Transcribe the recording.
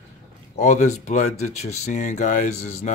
All this blood that you're seeing, guys, is not